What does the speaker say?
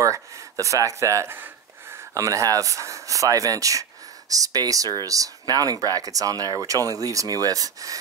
The fact that I'm going to have 5-inch spacers, mounting brackets on there, which only leaves me with